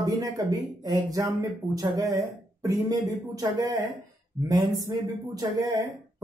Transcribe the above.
कभी ना कभी एग्जाम में पूछा गया है, प्री में भी पूछा गया है, मेंस में भी पूछा गया है।